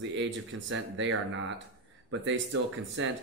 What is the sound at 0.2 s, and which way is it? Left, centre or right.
Speech, right.